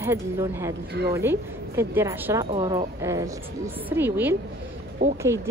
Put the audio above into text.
هاد اللون هاد ال violet كدير 10 اورو السريويل وكيدير.